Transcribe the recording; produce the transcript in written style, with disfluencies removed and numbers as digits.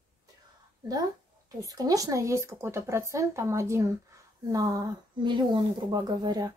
Да? То есть, конечно, есть какой-то процент, там 1 на миллион, грубо говоря.